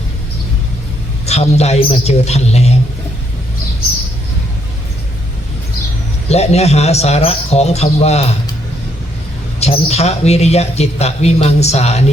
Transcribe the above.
คำใดมาเจอท่านแล้ว และเนื้อหาสาระของคำว่า ฉันทะวิริยะจิตตวิมังสา